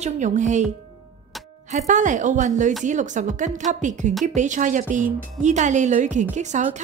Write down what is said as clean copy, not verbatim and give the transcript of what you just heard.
種勇氣。喺巴黎奧運女子66斤級別拳擊比賽入邊，意大利女拳擊手。